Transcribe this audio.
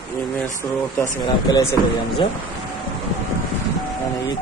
Endi o'rtasiga ramkalar yasab berganmiz. Mana.